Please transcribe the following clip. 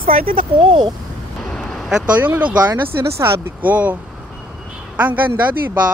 Excited ako! Ito yung lugar na sinasabi ko. Ang ganda, di ba?